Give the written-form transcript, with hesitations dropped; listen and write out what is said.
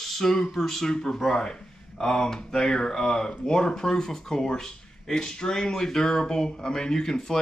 Super, super bright. They are waterproof, of course, extremely durable. I mean, you can